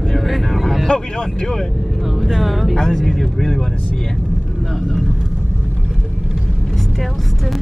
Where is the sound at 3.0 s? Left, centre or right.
Centre.